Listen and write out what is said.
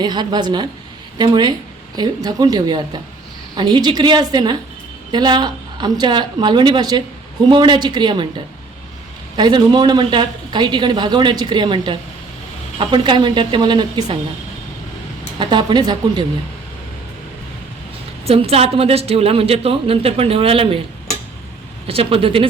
हात भाजणार, त्यामुळे हे झाकून ठेवूया आता. आणि ही जी क्रिया असते ना, त्याला आमच्या मालवणी भाषेत हुमवण्याची क्रिया म्हणतात. काही जण हुमवणं म्हणतात, काही ठिकाणी भागवण्याची क्रिया म्हणतात. आपण काय म्हणतात ते मला नक्की सांगा. आता आपण हे झाकून ठेवूया. चमचा आतमध्येच ठेवला म्हणजे तो नंतर पण ढवळायला मिळेल. अशा पद्धतीने.